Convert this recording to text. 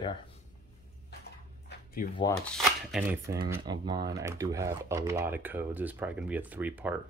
There. If you've watched anything of mine, I do have a lot of codes. It's probably going to be a three-part